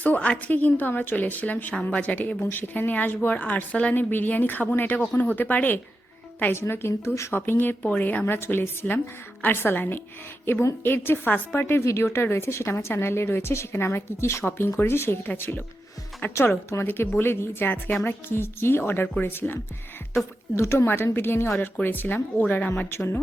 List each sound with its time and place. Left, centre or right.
0.0 s a woman's voice: left
1.7 s a woman's voice: centre
6.5 s a woman's voice: left
7.3 s a woman's voice: left
11.8 s a woman's voice: left
20.6 s a woman's voice: left
22.9 s a woman's voice: left